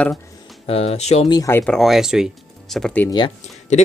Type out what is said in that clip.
Xiaomi HyperOS cuy. Seperti ini ya. Jadi